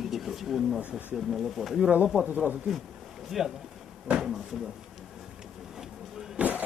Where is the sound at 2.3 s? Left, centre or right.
Right.